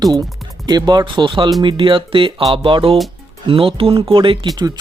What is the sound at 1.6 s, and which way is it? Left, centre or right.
Music, right.